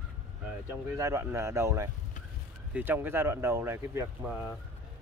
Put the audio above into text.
Trong cái giai đoạn đầu này. Thì trong cái giai đoạn đầu này cái việc mà